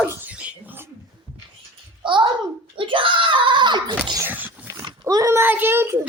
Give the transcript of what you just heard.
Oğlum uçak. Oğlum her şey uçuyor.